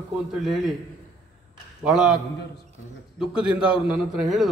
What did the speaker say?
ಅಂತೇಳಿ ಹೇಳಿ ಭಾಳ ದುಃಖದಿಂದ ಅವರು ನನ್ನ ಹತ್ರ ಹೇಳಿದರು.